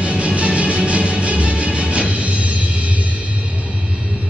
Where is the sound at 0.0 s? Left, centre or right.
Right.